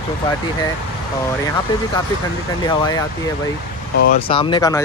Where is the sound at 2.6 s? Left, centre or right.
Centre.